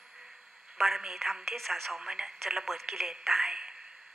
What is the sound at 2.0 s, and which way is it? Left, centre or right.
A woman's voice, centre.